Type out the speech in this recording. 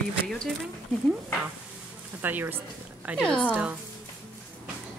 Are you videotaping? Mm-hmm. Oh, I thought you were. I did it still.